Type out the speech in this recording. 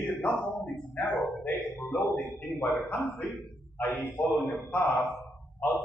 Needed not only to narrow the data for loading given by the country, i.e. following a path.